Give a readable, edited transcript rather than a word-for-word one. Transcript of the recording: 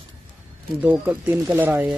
दो तीन कलर आए हैं।